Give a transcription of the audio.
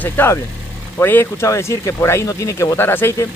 Aceptable. Por ahí he escuchado decir que por ahí no tiene que botar aceite.